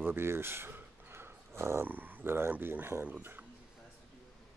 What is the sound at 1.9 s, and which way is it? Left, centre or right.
Speech, right.